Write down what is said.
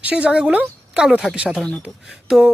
সেই জায়গাগুলো কালো থাকে সাধারণত। তো।